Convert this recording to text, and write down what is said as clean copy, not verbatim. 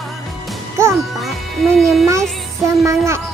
Keempat, menyemai semangat.